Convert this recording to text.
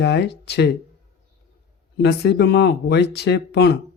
જાય છે. નસીબમાં હોય છે પણ.